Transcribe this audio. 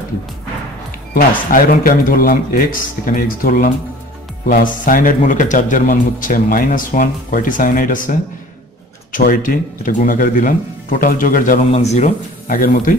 Plus আয়রনকে আমি ধরলাম x, এখানে এক্স ধরলাম, প্লাস সায়ানাইড মূলকের চার্জের মান হচ্ছে -1, কয়টি সায়ানাইড আছে? 6টি, এটা গুণাকারে দিলাম। টোটাল যোগের জারণ মান 0, আগের মতোই।